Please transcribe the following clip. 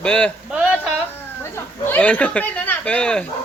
เบอร์ เบอร์เถอะ เออ เป็นนั่นน่ะ เออ